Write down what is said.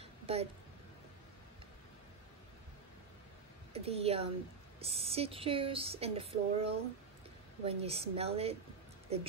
But the citrus and the floral, when you smell it, the